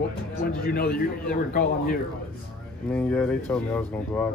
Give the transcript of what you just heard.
When did you know that they were going to call on you? I mean, yeah, they told me I was going to go out.